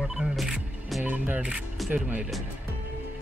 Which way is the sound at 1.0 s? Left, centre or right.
Right.